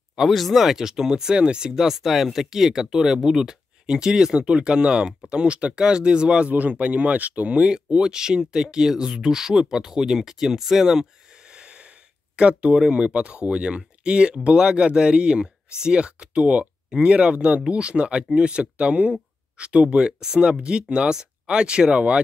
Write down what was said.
А вы же знаете, что мы цены всегда ставим такие, которые будут интересны только нам. Потому что каждый из вас должен понимать, что мы очень-таки с душой подходим к тем ценам, к которым мы подходим. И благодарим всех, кто неравнодушно отнесся к тому, чтобы снабдить нас очаровательными.